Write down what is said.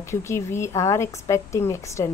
क्योंकि we are expecting external.